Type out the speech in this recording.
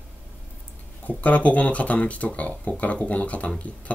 こっからここの傾きとか、こっからここの傾き。